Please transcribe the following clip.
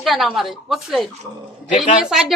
দেন আমারে, বুঝছেন? এই নিয়ে।